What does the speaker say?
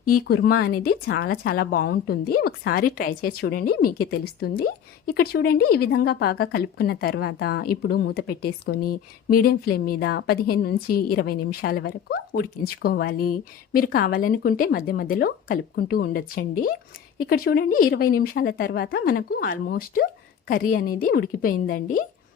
ఈ కుర్మా అనేది చాలా చాలా బాగుంటుంది. ఒకసారి ట్రై చేసి చూడండి, మీకే తెలుస్తుంది. ఇక్కడ చూడండి, ఈ విధంగా బాగా కలుపుకున్న తర్వాత ఇప్పుడు మూత పెట్టేసుకొని మీడియం ఫ్లేమ్ మీద 15 నుంచి 20 నిమిషాల వరకు ఉడికించుకోవాలి. మీరు కావాలనుకుంటే మధ్య మధ్యలో కలుపుకుంటూ ఉండొచ్చండి. ఇక్కడ చూడండి, 20 నిమిషాల తర్వాత మనకు ఆల్మోస్ట్ కర్రీ అనేది ఉడికిపోయిందండి.